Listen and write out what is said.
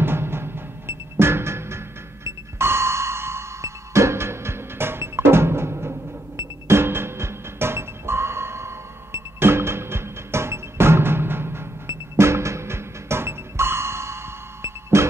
(no speech)